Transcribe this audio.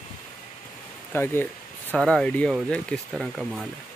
ताकि सारा आइडिया हो जाए किस तरह का माल है।